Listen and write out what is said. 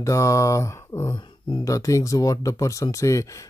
The things what the person say.